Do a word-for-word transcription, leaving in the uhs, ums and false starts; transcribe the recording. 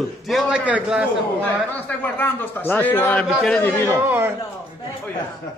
Do you have like a glass of wine? Cosa stai guardando stasera? Glass of wine, bicchiere di vino. Oh, yeah.